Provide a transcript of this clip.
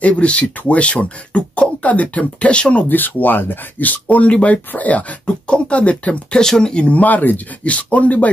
Every situation. To conquer the temptation of this world is only by prayer. To conquer the temptation in marriage is only by